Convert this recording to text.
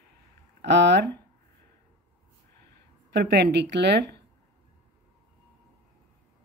Are perpendicular.